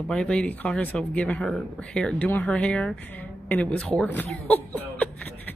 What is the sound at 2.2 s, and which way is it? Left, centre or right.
Speech, left.